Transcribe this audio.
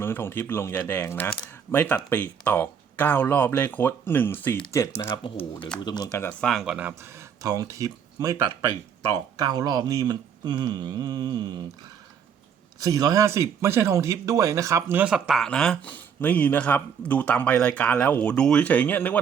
เนื้อทองทิพย์ลงยาแดงนะ ไม่ตัดปีกตอก9รอบเลขโค้ด147นะครับโอ้โหเดี๋ยวดูจำนวนการจัดสร้างก่อนนะครับ ทองทิพย์ไม่ตัดปีกตอก9รอบนี่มัน450ไม่ใช่ทองทิพย์ด้วยนะครับ เนื้อสัตตะนะนี่นะครับ ดูตามใบรายการแล้วโอ้โหดูเฉยๆเงี้ยนึกว่า